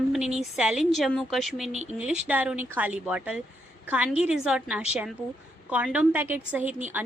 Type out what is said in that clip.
કંપનીની સેલિન જમ્મુ કાશ્મીરની ઇંગ્લિશ દારૂની ખાલી બોટલ, ખાનગી રિઝોર્ટના shampoo, condom packet સહિતની.